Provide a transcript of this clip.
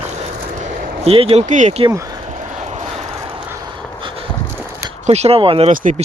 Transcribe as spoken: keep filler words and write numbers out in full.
Є ділки, яким хоч трава не росте.